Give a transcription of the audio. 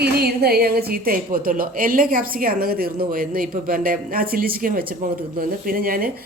ഇനി ഇരുന്ന് കഴിഞ്ഞാൽ അങ്ങ് ചീത്തയായി പോകത്തുള്ളൂ. എല്ലാ ക്യാപ്സിക്കം അന്നങ്ങ് തീർന്നു പോയിരുന്നു. ഇപ്പോൾ എന്റെ ആ ചില്ലി ചിക്കൻ വെച്ചപ്പോൾ അങ്ങ് തീർന്നു പോയിരുന്നു. പിന്നെ ഞാൻ